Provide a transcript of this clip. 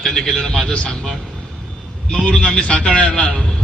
त्यांनी केलेलं माझं सांभाळ. मग वरून आम्ही साताऱ्याला आलो.